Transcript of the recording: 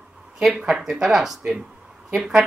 খেপ খাটতে তারা আসতেন। খেপ।